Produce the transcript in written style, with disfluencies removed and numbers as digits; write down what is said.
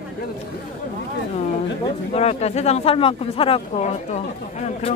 뭐랄까 세상 살 만큼 살았고 또 하는 그런.